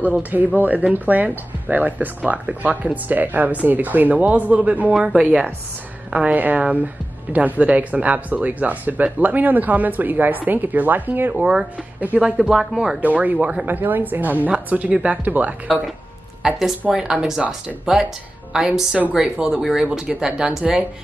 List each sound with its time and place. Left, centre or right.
0.0 s speech: right
4.9 s speech: centre; by 11.3 s right
11.3 s speech: centre
13.0 s a woman's voice: right
16.4 s speech: centre